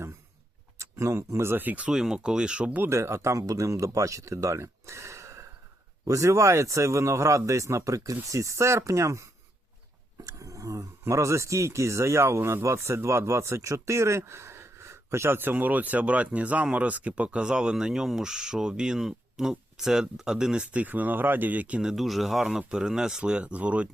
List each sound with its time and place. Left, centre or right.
0.8 s speech: right
1.9 s speech: centre
2.9 s speech: right
10.2 s a sound: right
11.0 s speech: right
21.8 s speech: centre